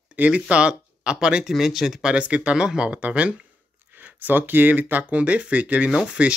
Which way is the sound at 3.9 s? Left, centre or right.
Right.